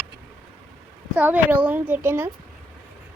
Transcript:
সব এরকম কেটে না।